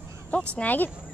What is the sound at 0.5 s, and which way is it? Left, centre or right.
Speech, left.